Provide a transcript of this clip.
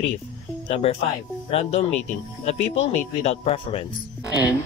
Drift. Number 5. Random mating. The people mate without preference. And.